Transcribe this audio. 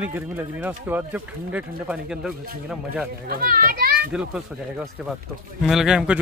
इतनी गर्मी लग रही है ना, उसके बाद जब ठंडे ठंडे पानी के अंदर घुसेंगे ना मजा आ जाएगा भाई साहब, दिल खुश हो जाएगा उसके बाद। तो मिल गए हमको।